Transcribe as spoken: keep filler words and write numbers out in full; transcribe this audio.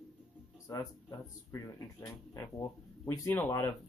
So that's that's pretty interesting and cool. We've seen a lot of